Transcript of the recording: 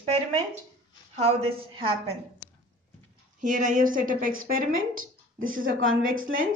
Experiment, how this happened. Here I have set up experiment. This is a convex lens.